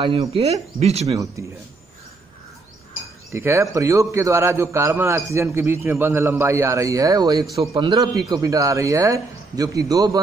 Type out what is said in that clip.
के बीच में होती है। ठीक है, प्रयोग के द्वारा जो कार्बन ऑक्सीजन के बीच में बंध लंबाई आ रही है वो 115 पिकोमीटर आ रही है, जो कि दो